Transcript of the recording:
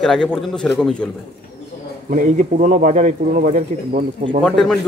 এর আগে পর্যন্ত সেরকমই চলবে। মানে এই যে পুরনো বাজার, এই পুরনো বাজার কি বন্ধ? কন্টেনমেন্ট।